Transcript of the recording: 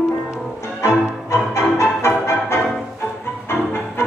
(no speech)